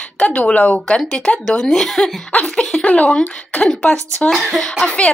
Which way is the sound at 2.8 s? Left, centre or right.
Left.